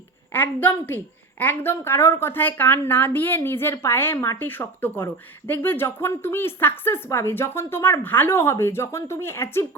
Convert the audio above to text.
একদম ঠিক, একদম কারোর কথায় কান না দিয়ে নিজের পায়ে মাটি শক্ত করো। দেখবে যখন তুমি সাকসেস পাবে, যখন তোমার ভালো হবে, যখন তুমি অ্যাচিভ।